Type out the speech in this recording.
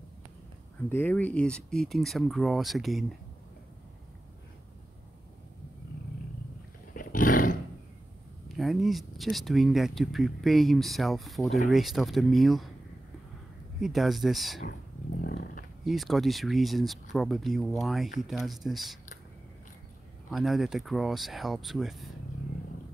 And there he is eating some grass again. And he's just doing that to prepare himself for the rest of the meal. He does this. He's got his reasons probably why he does this. I know that the grass helps with